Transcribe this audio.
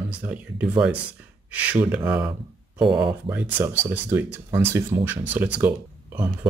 Is that your device should power off by itself. So let's do it. One swift motion. So let's go. For